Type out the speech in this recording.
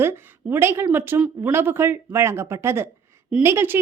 உடைகள் மற்றும் உணவுகள் வழங்கப்பட்டது. நிகழ்ச்சி.